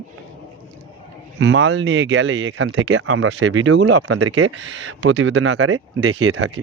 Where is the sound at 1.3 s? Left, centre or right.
Right.